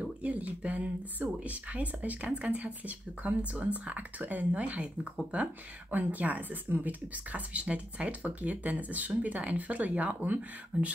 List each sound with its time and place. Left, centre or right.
0.2 s speech: right